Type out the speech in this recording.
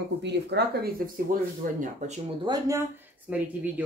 Мы купили в Кракове за всего лишь 2 дня. Почему 2 дня? Смотрите видео.